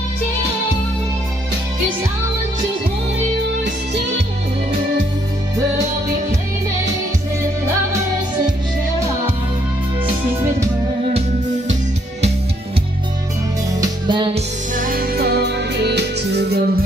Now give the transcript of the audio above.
Too. 'Cause I want to hold you too. We'll be playmates and lovers and share our secret words. But it's time for me to go.